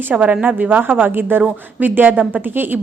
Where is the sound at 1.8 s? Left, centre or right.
Right.